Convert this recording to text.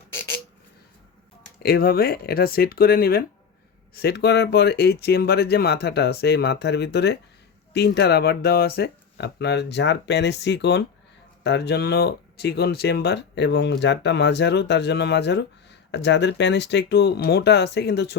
এইভাবে এটা সেট করে নেবেন। সেট করার পর এই চেম্বারের যে মাথাটা আছে, এই মাথার ভিতরে তিনটা রাবার দেওয়া আছে। আপনার যার প্যানিস চিকন তার জন্য চিকন চেম্বার, এবং যারটা মাঝারু তার জন্য মাঝারু, আর যাদের প্যানিসটা একটু মোটা আছে কিন্তু